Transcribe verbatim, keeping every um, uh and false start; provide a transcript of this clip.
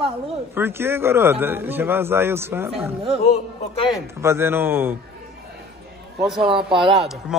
Por que, garoto? Deixa vazar aí os fãs, mano. Ô, ô, K M. Tá fazendo... Posso falar uma parada? Irmão.